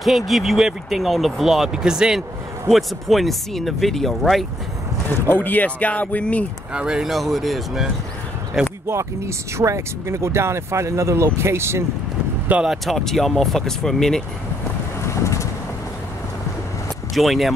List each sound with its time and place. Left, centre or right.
0.3 s speech: centre
5.2 s speech: left
6.7 s speech: centre
8.8 s speech: right
12.6 s speech: centre
15.0 s boat: left
17.1 s speech: centre